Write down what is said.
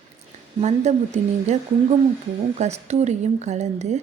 மந்த புத்தி நீங்க குங்குமப்பூவும் கஸ்தூரியும் கலந்து.